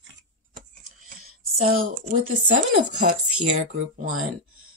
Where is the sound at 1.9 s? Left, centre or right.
Right.